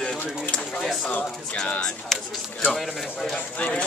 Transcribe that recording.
Oh, God. Go. Wait a minute.